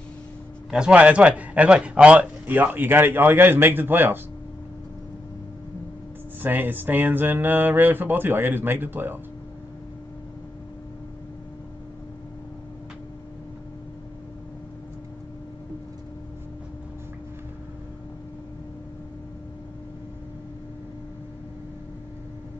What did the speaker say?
That's why. All you got. All you guys make the playoffs. It stands in regular football too. All you got to do is make the playoffs.